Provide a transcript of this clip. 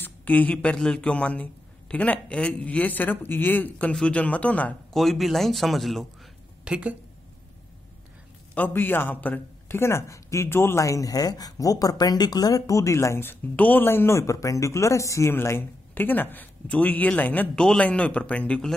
के ही पैरेलल क्यों मानी, ठीक है ना। ये सिर्फ ये कंफ्यूजन मत होना, कोई भी लाइन समझ लो, ठीक है। अब यहाँ पर, ठीक है ना, कि जो लाइन है वो परपेंडिकुलर है to the lines, दो लाइनों ही परपेंडिकुलर है, सेम लाइन, ठीक है ना। जो ये लाइन है दो लाइनों ही परपेंडिकुलर।